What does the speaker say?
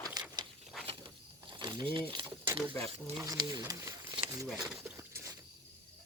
เดี๋ยวนี้รูปแบบพวกนี้ก็มีอยู่แล้วมีแหวน